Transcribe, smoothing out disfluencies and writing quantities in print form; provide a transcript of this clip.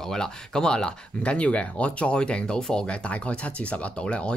噶啦。咁啊嗱，唔緊要嘅，我再訂到貨嘅，大概7至10日度咧，我。